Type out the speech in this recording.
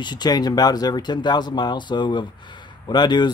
You should change them about is every 10,000 miles. So what I do is